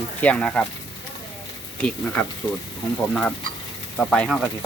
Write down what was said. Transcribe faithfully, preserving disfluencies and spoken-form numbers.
เคียงนะครับ พริกนะครับ สูตรของผมนะครับ ต่อไปเฮาก็สิ